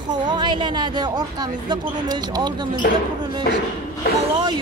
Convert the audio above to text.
Havo aylanadi, orqamizda qurilish, oldimizda qurilish, havo.